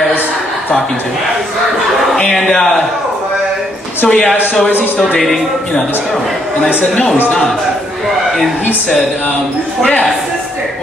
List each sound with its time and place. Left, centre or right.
2.1 s speech: centre
4.1 s a man's voice: left
5.2 s speech: centre